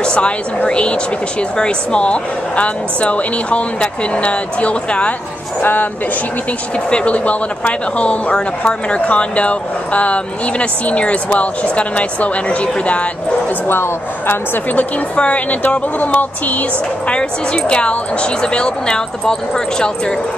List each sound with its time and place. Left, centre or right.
0.0 s a sound: left
0.7 s speech: left
6.9 s speech: left
13.7 s a woman's voice: left
14.8 s speech: left
17.1 s speech: centre